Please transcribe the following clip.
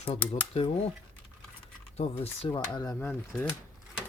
Przodu do tyłu. To wysyła elementy.